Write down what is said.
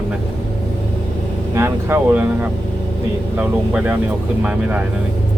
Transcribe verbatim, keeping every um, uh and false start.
นะ งานเข้าแล้วนะครับ นี่เราลงไปแล้วเนี่ยเอาขึ้นมาไม่ได้นะนี่